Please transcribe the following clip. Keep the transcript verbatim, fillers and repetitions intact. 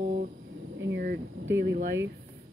In your daily life?